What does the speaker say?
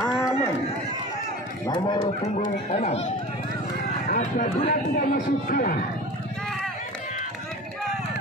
Aman. Nomor punggung 6. Apabila tidak masuk kalah.